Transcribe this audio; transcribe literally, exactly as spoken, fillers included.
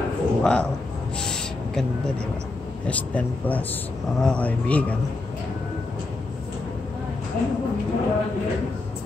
Wow. Ganda, di ba? S ten Plus, mga kaibigan.